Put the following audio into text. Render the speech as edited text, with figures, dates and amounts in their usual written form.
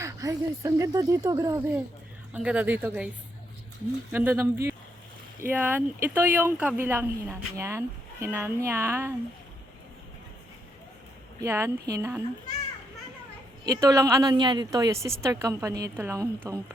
Hi guys, ang ganda dito, grabe. Ang ganda dito, guys. Ganda ng view. Yan, ito yung kabilang Hinan. Yan, Hinan yan. Yan, Hinan. Ito lang ano niya dito, yung sister company. Ito lang itong.